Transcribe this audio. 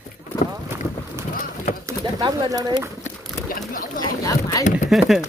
Chắc đóng lên đâu đi. Mày.